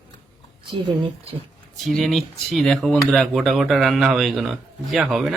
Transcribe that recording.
চিড়ে নিচ্ছি। চিড়ে নিচ্ছি। দেখো বন্ধুরা, গোটা গোটা রান্না হবে এগুলো, যা হবে না।